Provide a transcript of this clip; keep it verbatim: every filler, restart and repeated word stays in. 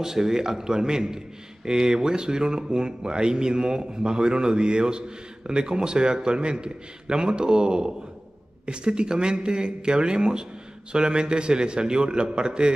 Se ve actualmente. Eh, voy a subir un, un, ahí mismo van a ver unos videos donde cómo se ve actualmente. La moto, estéticamente que hablemos, solamente se le salió la parte